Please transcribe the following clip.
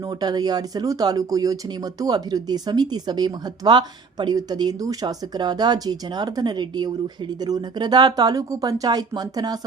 ನೋಟ ತಯಾರಿಸಲು ತಾಲೂಕು ಯೋಜನೆ ಮತ್ತು ಅಭಿವೃದ್ಧಿ ಸಮಿತಿ ಸಭೆ ಮಹತ್ವ ಪಡೆಯುತ್ತದೆ ಎಂದು ಶಾಸಕರಾದ ಜಿ ಜನಾರ್ದನ ರೆಡ್ಡಿ ಅವರು ಹೇಳಿದರು. ನಗರದ ತಾಲೂಕು ಪಂಚಾಯತ್ ಮಂಥನ.